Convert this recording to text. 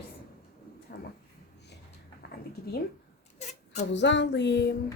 Tamam. Ben de gideyim. Havuza alayım.